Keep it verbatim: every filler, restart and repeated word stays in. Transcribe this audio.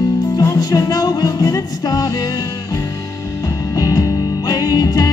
Don't you know we'll get it started? Way down.